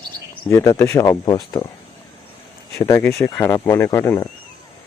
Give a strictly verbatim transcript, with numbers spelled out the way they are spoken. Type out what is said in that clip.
যেটাতে সে অভ্যস্ত, সেটাকে সে খারাপ মনে করে না।